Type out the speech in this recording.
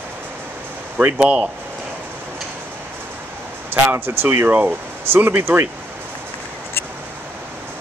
Great ball. Talented 2-year-old. Soon to be 3.